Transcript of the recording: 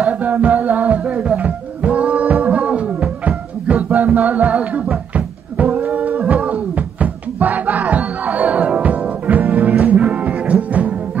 Bye bye my love, baby. Oh, goodbye my love, goodbye. Oh, bye bye.